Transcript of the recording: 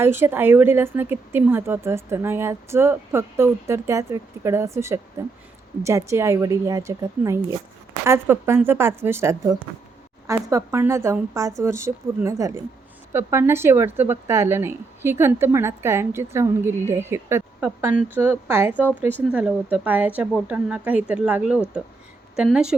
आयुष्यात आईवडील असणं किती महत्त्वाचं असतं ना, याचं फक्त उत्तर त्याच व्यक्तीकडं असू शकतं ज्याचे आईवडील या जगात नाही आहेत. आज पप्पांचं पाचवं श्राद्ध. आज पप्पांना जाऊन 5 वर्ष पूर्ण झाले. पप्पांना शेवटचं बघता आलं नाही, ही खंत मनात कायमचीच राहून गेलेली आहे. पप्पांचं पायाचं ऑपरेशन झालं होतं. पायाच्या बोटांना काहीतरी लागलं होतं. त्यांना.